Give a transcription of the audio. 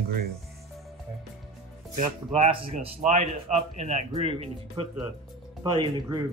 Groove. Okay. So the glass is going to slide it up in that groove, and if you put the putty in the groove,